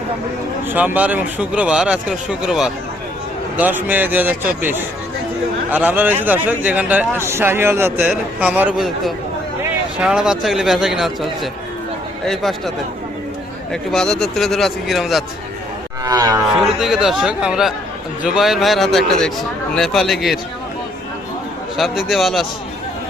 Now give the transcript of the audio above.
সোমবার এবং শুক্রবার। আজকে শুক্রবার 10 মে 2024। আর আমরা রয়েছি দর্শক যেখানটায় শাহিওয়াল জাতের খামার উপযুক্ত ষাঁড় বাচ্চাগুলি বেচা কিনা চলছে। এই পাশটাতে একটু বাজার দর তুলে ধরবো আজকে কিরম যাচ্ছে। শুরুর দিকে দর্শক আমরা জুবাইর ভাইয়ের হাতে একটা দেখছি নেপালি গির, সব দিক দিয়ে ভালো আছে।